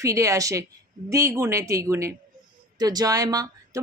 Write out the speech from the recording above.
ফিরে আসে দ্বিগুণে দ্বিগুণে। তো জয় মা। তো।